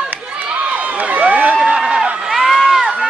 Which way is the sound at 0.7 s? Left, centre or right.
Right.